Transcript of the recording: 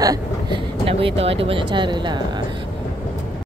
Nak beritahu ada banyak cara lah.